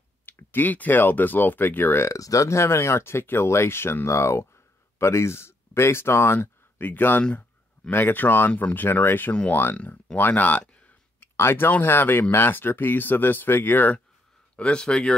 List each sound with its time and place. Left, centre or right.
0.2 s speech: left
2.0 s speech: left
7.2 s a sound: centre
7.9 s speech: left
9.3 s speech: centre
14.6 s speech: centre